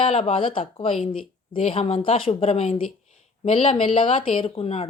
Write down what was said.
బాధ తక్కువయింది. దేహమంతా శుభ్రమైంది. మెల్లమెల్లగా తేరుకున్నాడు.